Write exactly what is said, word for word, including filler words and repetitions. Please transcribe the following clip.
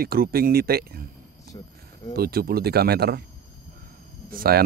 Grouping nitik tujuh puluh tiga meter. Saya.